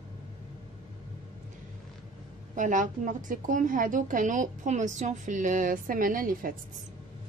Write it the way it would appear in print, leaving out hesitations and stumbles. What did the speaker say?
Voilà، كما قلت لكم هادو كانوا promotion في السيمانة اللي فاتت.